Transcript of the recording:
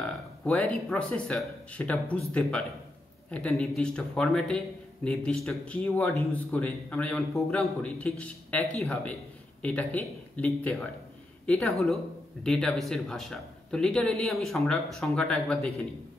Query processor সেটা বুঝতে পারে। একটা নির্দিষ্ট ফরম্যাটে নির্দিষ্ট কিওয়ার্ড ইউজ করে আমরা যেমন প্রোগ্রাম করি, ঠিক একইভাবে এটাকে লিখতে হয়। এটা হলো ডেটাবেসের ভাষা। তো লিটারেলি আমি সংজ্ঞাটা একবার দেখে নিই।